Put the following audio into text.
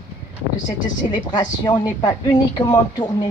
Que cette célébration n'est pas uniquement tournée.